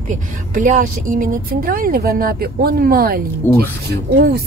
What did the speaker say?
Пляж именно центральный в Анапе, он маленький. Узкий.